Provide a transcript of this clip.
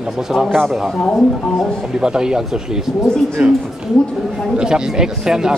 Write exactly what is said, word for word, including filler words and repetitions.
Da muss er noch ein Kabel haben, um die Batterie anzuschließen. Positiv, gut und Ich habe einen externen.